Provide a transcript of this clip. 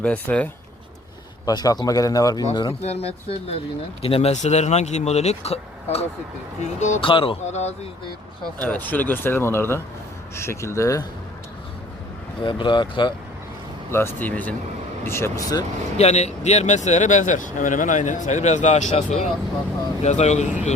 BS. Başka aklıma gelen ne var bilmiyorum. Lastikler Metzeler yine. Yine Metzeler'in hangi modeli? Karo City. %30 Karo. Arazi %70 asfalt. Evet, şöyle gösterelim onları da. Şu şekilde. Ve bu da arka lastiğimizin diş yapısı. Yani diğer Metzeler'e benzer. Hemen hemen aynı sayılır. Biraz daha aşağı doğru. Asfalt abi. Biraz daha yol.